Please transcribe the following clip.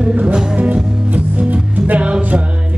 Now I'm trying.